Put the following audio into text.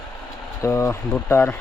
তো ভুট্টার।